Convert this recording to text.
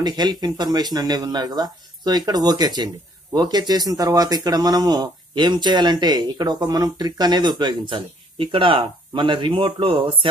Help information అనేది ఉన్నది కదా, సో ఇక్కడ ఓకే చేయండి. ఓకే చేసిన తర్వాత ఇక్కడ మనము ఏం చేయాలంటే ఇక్కడ ఒక మనం ట్రిక్ అనేది ఉపయోగించాలి. ఇక్కడ మన రిమోట్ లో